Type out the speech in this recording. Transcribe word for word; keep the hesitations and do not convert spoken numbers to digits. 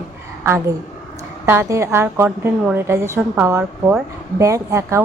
আগেই। তাদের আর content monetization পাওয়ার পর ব্যাংক অ্যাকাউন্ট।